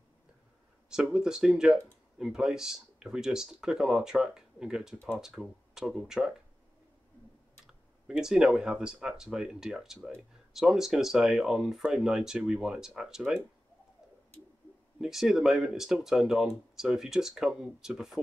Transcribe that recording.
So with the Steemjet in place, if we just click on our track and go to particle toggle track, we can see now we have this activate and deactivate. So I'm just going to say on frame 90 we want it to activate. And you can see at the moment it's still turned on. So if you just come to before